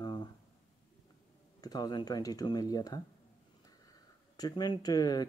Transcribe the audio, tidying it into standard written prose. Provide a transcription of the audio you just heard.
2022 में लिया था। ट्रीटमेंट।